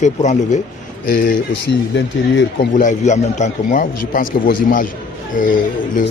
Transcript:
Fait pour enlever. Et aussi l'intérieur, comme vous l'avez vu en même temps que moi, je pense que vos images le